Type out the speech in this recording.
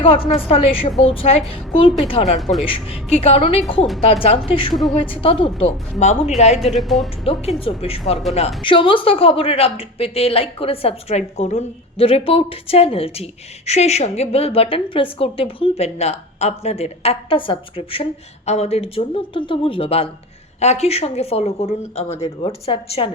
ঘটনাস্থলে এসে পৌঁছায় কুলপি থানার পুলিশ। কি কারণে খুন তা জানতে শুরু হয়েছে তদন্ত। মামুনি রায়দের রিপোর্ট, দক্ষিণ 24 পরগনা। সমস্ত খবরের আপডেট পেতে লাইক করে সাবস্ক্রাইব করুন the report চ্যানেলটি। সেই সঙ্গে bell button press করতে ভুলবেন না। আপনাদের একটা সাবস্ক্রিপশন আমাদের জন্য অত্যন্ত মূল্যবান। একই সঙ্গে ফলো করুন আমাদের হোয়াটসঅ্যাপ চ্যানেল।